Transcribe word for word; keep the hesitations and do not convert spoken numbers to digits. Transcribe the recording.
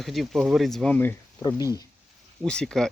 Хотів поговорити з вами про бій Усіка.